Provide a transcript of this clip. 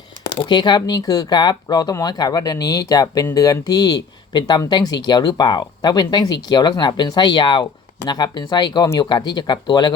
โอเคครับนี่คือกราฟเราต้องมองให้ขาดว่าเดือนนี้จะเป็นเดือนที่เป็นตำแท่งสีเขียวหรือเปล่า ถ้าเป็นแท่งสีเขียวลักษณะเป็นไส้ยาวนะครับ เป็นไส้ก็มีโอกาสที่จะกลับตัวแล้วก็